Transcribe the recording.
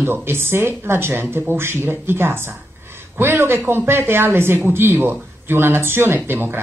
E se la gente può uscire di casa. Quello che compete all'esecutivo di una nazione democratica.